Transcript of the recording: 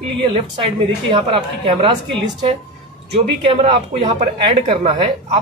लिए left side में देखिए यहाँ पर आपकी कैमरास की लिस्ट है। जो भी कैमरा आपको यहाँ पर ऐड करना है आप।